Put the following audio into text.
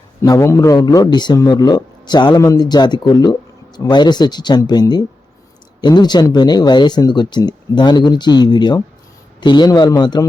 నవంబర్లో, డిసెంబర్లో చాలామంది జాతి కోళ్ళు వైరస్ వచ్చి చనిపోయింది. ఎందుకు చనిపోయినాయి, వైరస్ ఎందుకు వచ్చింది, దాని గురించి ఈ వీడియో. తెలియని వాళ్ళు మాత్రం.